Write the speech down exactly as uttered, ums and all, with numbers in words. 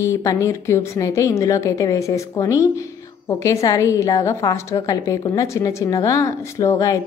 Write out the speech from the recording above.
ఈ పన్నీర్ క్యూబ్స్ని అయితే ఇందులోకి అయితే వేసేసుకొని ఒకేసారి ఇలాగా ఫాస్ట్గా కలిపేయకుండా చిన్న చిన్నగా స్లోగా.